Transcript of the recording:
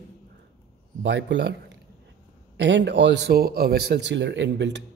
Bipolar, and also a vessel sealer inbuilt.